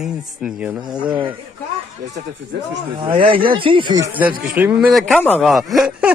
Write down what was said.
Feinsten hier, ne? Also, Ja, ich dachte, für Selbstgespräche. Ah, ja, natürlich für Selbstgespräche mit der Kamera.